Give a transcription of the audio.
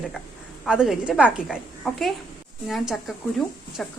എടുക്കാം. അത് കഴിഞ്ഞിട്ട് ബാക്കി കാര്യം. ഓക്കെ, ഞാൻ ചക്കക്കുരു, ചക്ക.